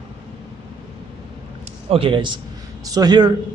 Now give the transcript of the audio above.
Okay guys, so here